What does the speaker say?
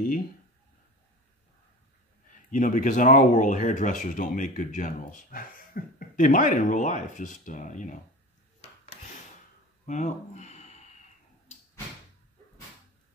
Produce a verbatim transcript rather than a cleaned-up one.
You know, because in our world, hairdressers don't make good generals. They might in real life, just, uh, you know. Well.